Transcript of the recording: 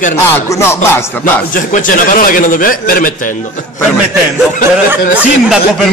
Carnevale. Ah, no, basta, basta. No, qua c'è una parola che non dobbiamo... Permettendo. Permettendo. Sindaco.